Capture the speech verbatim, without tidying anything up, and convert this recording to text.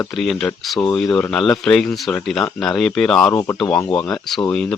Three hundred. So இது ஒரு நல்ல ஃப்ரேக்ரன்ஸ் வெரைட்டி தான். நிறைய பேர் ஆர்வப்பட்டு வாங்குவாங்க. ஸோ இந்த.